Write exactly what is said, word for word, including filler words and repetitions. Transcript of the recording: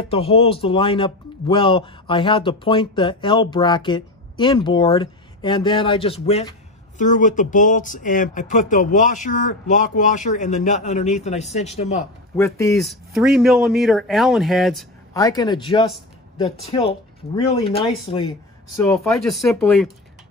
The holes to line up well, I had to point the L bracket inboard, and then I just went through with the bolts and I put the washer, lock washer, and the nut underneath, and I cinched them up. With these three millimeter Allen heads, I can adjust the tilt really nicely. So if I just simply